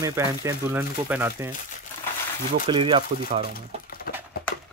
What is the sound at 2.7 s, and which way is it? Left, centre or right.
Speech, centre.